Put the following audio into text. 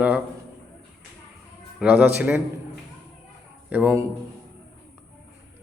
রাজা ছিলেন এবং।